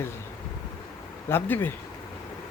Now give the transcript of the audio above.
লাভ দিবে।